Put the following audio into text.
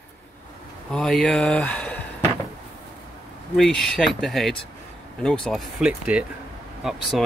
I reshaped the head, and also I flipped it upside